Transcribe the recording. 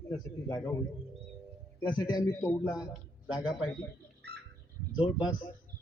त्यासाठी जागा होईल. त्यासाठी आम्ही पौडला जागा पाहिली. जवळपास.